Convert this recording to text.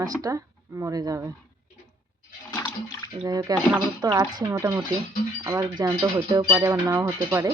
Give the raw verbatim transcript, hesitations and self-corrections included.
মাছটা মরে যাবে। যাই হোক, এখন আপাতত আছে মোটামুটি, আবার জ্যান্ত হতেও পারে, আবার নাও হতে পারে।